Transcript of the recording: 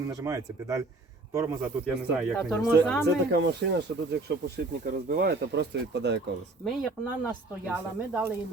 Не нажимається, педаль тормоза тут я не знаю, як Та на ній. тормозами. Це така машина, що тут якщо подшипника розбиває, то просто відпадає колесо. Ми, як вона в нас стояла, ми дали їй.